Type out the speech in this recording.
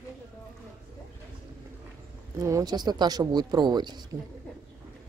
Ну, сейчас Наташа будет пробовать.